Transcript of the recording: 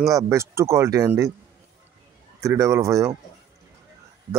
Best quality అండి 355.